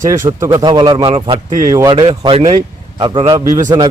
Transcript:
সত্য কথা বলার মানব প্রার্থী এই ওয়ার্ডে হয় নাই, আপনারা বিবেচনা।